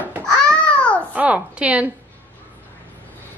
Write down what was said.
Oh! Oh, 10.